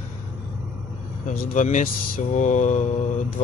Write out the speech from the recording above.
За 2 месяца всего.